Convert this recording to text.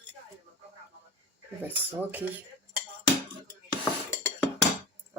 Високий.